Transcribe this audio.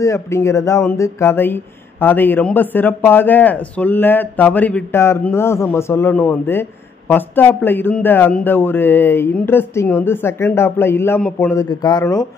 அப்படிங்கிறதா வந்து கதை. அதை ரொம்ப சிறப்பாக சொல்ல தவறிவிட்டார்னு தான் நம்ம சொல்லணும். வந்து ஃபஸ்ட் ஹாப்பில் இருந்த அந்த ஒரு இன்ட்ரெஸ்டிங் வந்து செகண்ட் ஹாப்பில் இல்லாமல் போனதுக்கு காரணம்.